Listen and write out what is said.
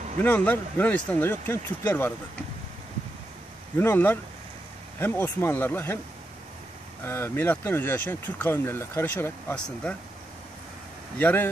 Yunanlar Yunanistan'da yokken Türkler vardı. Yunanlar hem Osmanlılarla hem milattan önce yaşayan Türk kavimlerle karışarak aslında yarı